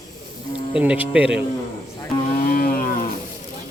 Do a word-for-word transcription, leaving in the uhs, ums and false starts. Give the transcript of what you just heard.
ಇನ್ನು next peer ಹೇಳು.